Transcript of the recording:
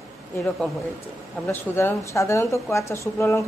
এরকম হয়েছে। আমরা সাধারণত কাঁচা শুকনো লঙ্কা।